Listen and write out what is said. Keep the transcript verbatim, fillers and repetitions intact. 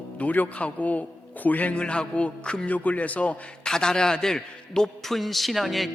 노력하고 고행을 하고 금욕을 해서 다다라야 될 높은 신앙의.